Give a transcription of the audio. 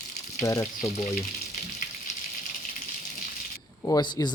перед собою. Ось і.